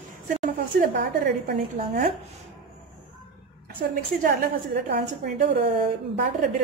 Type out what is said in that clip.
சரி, நம்ம ஃபஸ்ட்டு இதை பேட்டர் ரெடி பண்ணிக்கலாங்க. ஸோ ஒரு மிக்ஸி ஜாரில் ஃபஸ்ட் இதில் ட்ரான்ஸ்ஃபர் பண்ணிவிட்டு ஒரு பேட்டர் எப்படி